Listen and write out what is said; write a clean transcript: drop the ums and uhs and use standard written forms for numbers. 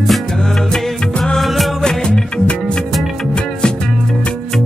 Coming from the west.